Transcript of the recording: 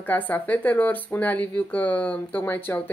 Casa fetelor. Spunea Liviu că tocmai ce au